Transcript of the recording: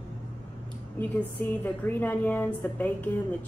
You can see the green onions, the bacon, the